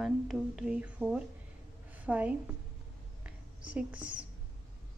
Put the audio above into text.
1 2 3 4 5 6.